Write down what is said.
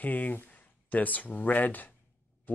This red